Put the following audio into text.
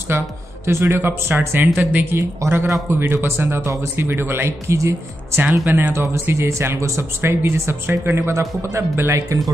का। तो इस वीडियो को आप स्टार्ट से एंड तक देखिए और अगर आपको वीडियो पसंद आए तो ऑब्वियसली वीडियो को लाइक कीजिए, चैनल पर नया तो ऑब्वियसली चैनल को सब्सक्राइब कीजिए। सब्सक्राइब करने के बाद आपको पता है बेल आइकन को।